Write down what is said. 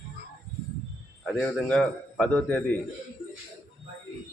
అదేవిధంగా 10వ తేదీ.